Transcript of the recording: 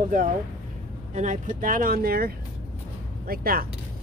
Go, and I put that on there like that.